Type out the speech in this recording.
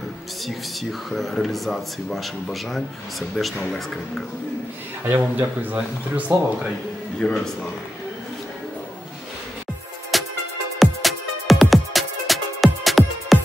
Всіх-всіх реалізацій ваших бажань. Сердечно, Олег Скрипка. А я вам дякую за інтерв'ю. Слава Україні! Героям слава!